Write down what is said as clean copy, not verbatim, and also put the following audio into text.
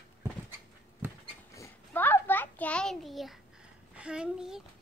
Baba candy. Honey.